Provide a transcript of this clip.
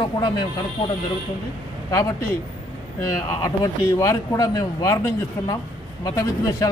కూడా మేము కనుక్కోవడం జరుగుతుంది. కాబట్టి అటువంటి వారికి కూడా మేము వార్నింగ్ ఇస్తున్నాం. మత విద్వేషాలు.